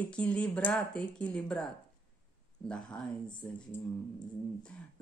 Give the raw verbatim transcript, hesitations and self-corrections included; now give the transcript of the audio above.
Echilibrat, echilibrat. Da, hai să fim.